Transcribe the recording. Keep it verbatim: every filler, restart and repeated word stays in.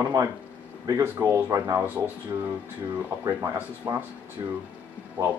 One of my biggest goals right now is also to, to upgrade my Estus Flask to, well,